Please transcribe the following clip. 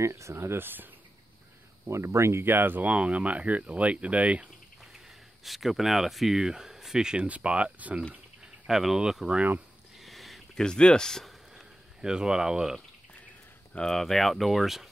And I just wanted to bring you guys along. I'm out here at the lake today, scoping out a few fishing spots and having a look around, because this is what I love. The outdoors.